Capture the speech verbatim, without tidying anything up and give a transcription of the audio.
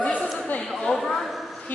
This is the thing, over.